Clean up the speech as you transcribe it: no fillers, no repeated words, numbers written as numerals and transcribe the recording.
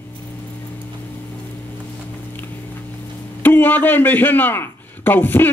Tuʻu ā koe mei hena, kau fie.